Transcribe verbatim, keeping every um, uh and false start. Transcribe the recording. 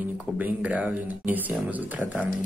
Clínico bem grave, né? Iniciamos o tratamento.